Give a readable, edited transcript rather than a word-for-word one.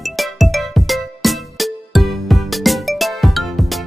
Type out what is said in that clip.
(no speech)